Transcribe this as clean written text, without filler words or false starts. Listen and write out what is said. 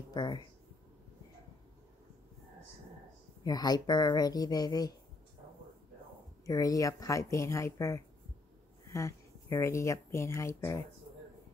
Hyper. You're hyper already, baby? You're already up being hyper? Huh? You're already up being hyper?